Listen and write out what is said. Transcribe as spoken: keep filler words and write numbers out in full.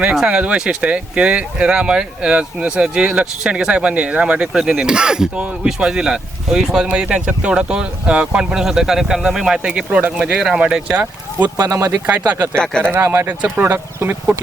एक सांगायचं वैशिष्ट्य आहे की रामा अ, जसं जे लक्ष शेंडगे साहेबांनी, रामाटेक प्रतिनिधींनी तो विश्वास दिला, तो विश्वास म्हणजे त्यांच्यात तेवढा तो कॉन्फिडन्स होता, कारण त्यांना मी माहिती आहे की प्रोडक्ट म्हणजे रामाटेकच्या उत्पन्नामध्ये काय ताकद आहे. ताकद आहे. कारण रामाटेकचं प्रोडक्ट तुम्ही कुठल्या